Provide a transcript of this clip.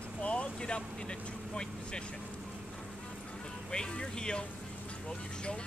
All get up in a 2-point position. Put weight in your heel, roll your shoulder.